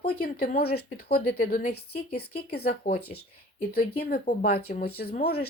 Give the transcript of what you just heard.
Потім ти можеш підходити до них стільки, скільки захочеш, і тоді ми побачимо, чи зможеш.